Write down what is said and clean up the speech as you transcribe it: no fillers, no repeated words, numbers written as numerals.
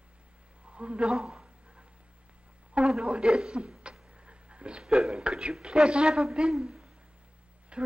Oh, no. Oh, no, it isn't. Miss Pittman, could you please... There's never been.